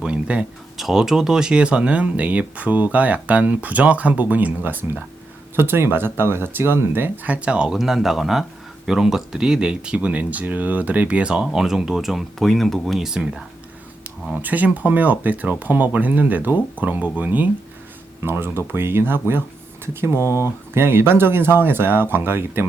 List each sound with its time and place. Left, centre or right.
0.0 s speech: centre
0.8 s speech: centre
13.0 s speech: centre
14.3 s speech: right